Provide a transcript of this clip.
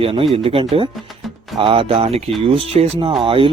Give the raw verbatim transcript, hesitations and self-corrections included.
ఎందుకంటే ఆ దానికి యూజ్ చేసిన ఆయిల్.